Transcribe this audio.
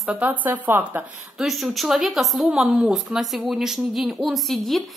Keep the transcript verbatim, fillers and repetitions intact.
Констатация факта. То есть у человека сломан мозг на сегодняшний день, он сидит.